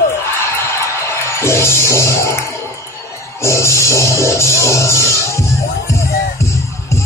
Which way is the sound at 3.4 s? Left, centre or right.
Left.